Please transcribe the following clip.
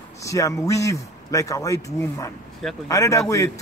Cia weave like a white woman. Arenda.